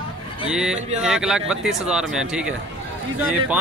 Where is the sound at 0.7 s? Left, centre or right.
Centre.